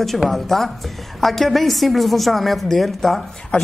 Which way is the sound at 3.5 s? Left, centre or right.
Left.